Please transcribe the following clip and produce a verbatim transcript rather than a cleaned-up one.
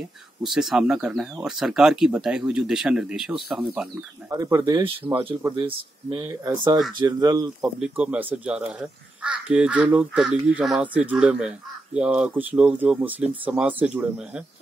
उससे सामना करना है और सरकार की बताए हुए जो दिशा निर्देश है उसका हमें पालन करना है। हमारे प्रदेश हिमाचल प्रदेश में ऐसा जनरल पब्लिक को मैसेज जा रहा है कि जो लोग तबलीगी जमात से जुड़े हुए हैं या कुछ लोग जो मुस्लिम समाज से जुड़े हुए हैं।